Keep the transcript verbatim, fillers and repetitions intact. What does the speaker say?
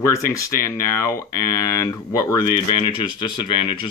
Where things stand now and what were the advantages, disadvantages.